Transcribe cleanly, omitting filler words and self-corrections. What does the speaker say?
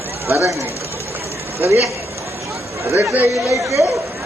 வரேங்க. சரியா? ரெட்டை இலைக்கு.